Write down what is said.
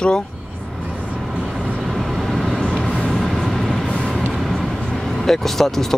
Eco Start and Stop.